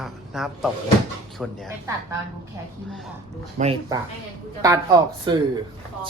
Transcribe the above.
หน้าตบเลยคนเนี้ย ไปตัดตอนกูแค่ขี้มูกออกด้วย ไม่ตัด ไม่งั้นกูจะ ตัดออกสื่อ